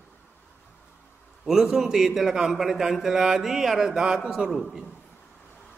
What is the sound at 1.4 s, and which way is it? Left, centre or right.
A man's voice, centre.